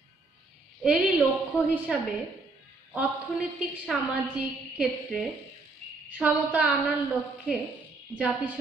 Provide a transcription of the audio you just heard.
এরই লক্ষ্য হিসাবে অর্থনৈতিক সামাজিক ক্ষেত্রে সমতা আনার লক্ষ্যে জাতিসংঘ।